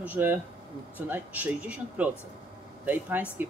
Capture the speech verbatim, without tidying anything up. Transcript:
Że co najmniej sześćdziesiąt procent tej pańskiej